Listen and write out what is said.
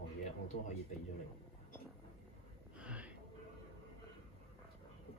嘢我都可以俾咗你。唉。